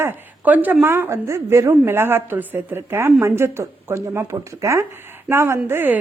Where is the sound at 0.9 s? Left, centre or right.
Right.